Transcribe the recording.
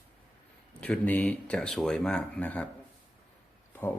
ชุดนี้จะสวยมากนะครับ เพราะ